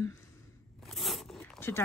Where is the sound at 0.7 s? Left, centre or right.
Centre.